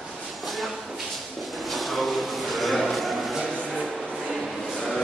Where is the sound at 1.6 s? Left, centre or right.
Centre.